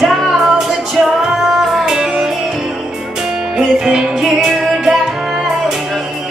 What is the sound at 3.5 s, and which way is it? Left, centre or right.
Music, centre.